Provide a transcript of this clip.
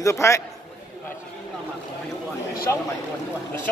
Tuaj phaib.